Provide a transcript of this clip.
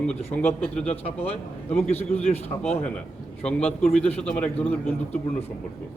সংবাদপত্রে যা ছাপা হয় এবং কিছু কিছু জিনিস ছাপাও হয় না। সংবাদকর্মীদের সাথে আমার এক ধরনের বন্ধুত্বপূর্ণ সম্পর্ক।